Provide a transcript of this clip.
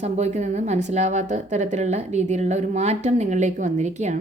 സംഭവിക്കുന്നതെന്ന് മനസ്സിലാവാത്ത തരത്തിലുള്ള രീതിയിലുള്ള ഒരു മാറ്റം നിങ്ങളിലേക്ക് വന്നിരിക്കുകയാണ്.